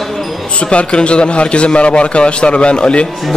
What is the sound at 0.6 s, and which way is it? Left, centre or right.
Speech, left.